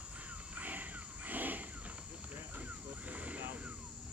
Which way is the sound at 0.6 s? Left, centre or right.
Right.